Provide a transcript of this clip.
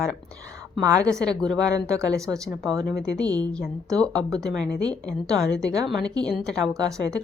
మార్గశిర గురువారంతో కలిసి వచ్చిన పౌర్ణమి తిథి ఎంతో అద్భుతమైనది, ఎంతో అరుదుగా మనకి ఇంతటి అవకాశం అయితే.